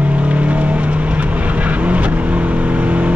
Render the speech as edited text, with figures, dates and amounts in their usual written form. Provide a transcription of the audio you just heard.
(no speech)